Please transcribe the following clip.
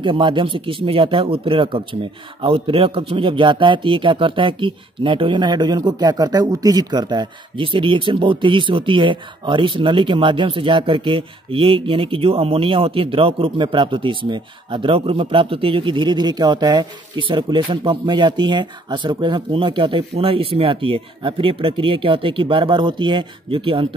के माध्यम से किस में जाता है, उत्प्रेरक कक्ष में। और उत्प्रेरक कक्ष में जब जाता है तो ये क्या करता है कि नाइट्रोजन और हाइड्रोजन को क्या करता है, उत्तेजित करता है, जिससे रिएक्शन बहुत तेजी से होती है। और इस नली के माध्यम से जा करके ये यानी कि जो अमोनिया होती है द्रव के रूप में प्राप्त होती है इसमें, और द्रव के रूप में प्राप्त होती है जो कि धीरे धीरे क्या होता है कि सर्कुलेशन पंप में जाती है और सर्कुलेशन पुनः क्या होता है, पुनः इसमें आती है। और फिर ये प्रक्रिया क्या होता है कि बार बार होती है, जो कि अंत।